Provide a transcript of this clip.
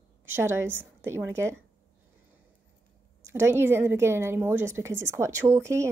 shadows that you want to get. I don't use it in the beginning anymore just because it's quite chalky.